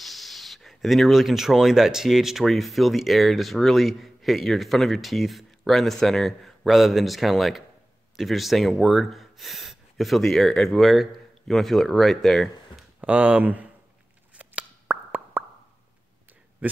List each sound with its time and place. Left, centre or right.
0.0 s speech: centre
13.0 s speech: right
14.3 s plop: right